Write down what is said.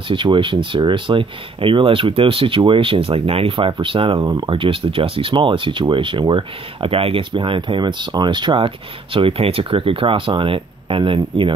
Situation seriously, and you realize with those situations, like 95% of them are just the Jussie Smollett situation where a guy gets behind payments on his truck, so he paints a crooked cross on it, and then,